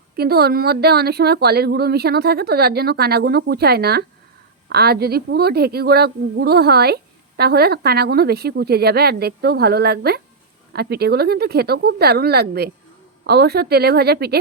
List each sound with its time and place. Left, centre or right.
0.2 s a woman's voice: right